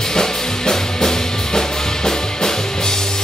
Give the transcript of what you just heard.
(no speech)